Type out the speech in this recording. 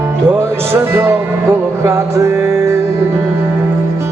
Той садок коло хати.